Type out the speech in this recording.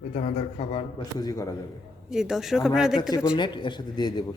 ওই দানাদার খাবার বা সুজি করা যাবে। জি দর্শক, আপনারা দেখতে পাচ্ছেন নেট এর সাথে দিয়ে দেবো।